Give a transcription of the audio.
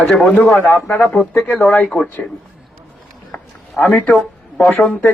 আচ্ছা বন্ধুগণ, আপনারা প্রত্যেকে লড়াই করছেন। আমি তো বসন্তে।